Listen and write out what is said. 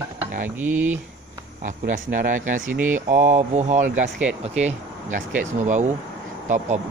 Lagi aku dah senaraikan sini overhaul gasket. Okey, gasket semua baru. Top of